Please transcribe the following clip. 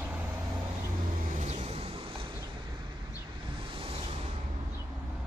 (no speech)